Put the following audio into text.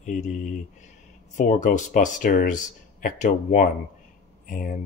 84 Ghostbusters Ecto 1. And